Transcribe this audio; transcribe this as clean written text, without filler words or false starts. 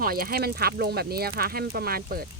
ห่ออย่าให้มันพับลงแบบนี้นะคะ ให้มันประมาณเปิด